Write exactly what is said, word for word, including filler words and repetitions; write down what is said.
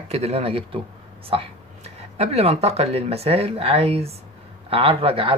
اللي أنا جبته صح. قبل ما انتقل للمسائل عايز أعرج على.